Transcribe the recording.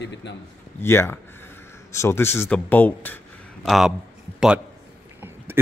Vietnam. Yeah. So this is the boat, but.